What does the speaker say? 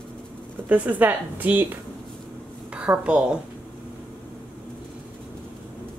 But this is that deep purple.